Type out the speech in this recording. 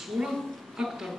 الصورة أكتر.